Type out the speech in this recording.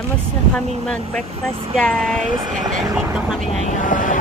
Tapos na kami mag-breakfast, guys. And nandito kami ngayon.